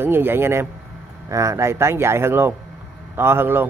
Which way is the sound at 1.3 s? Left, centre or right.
Right.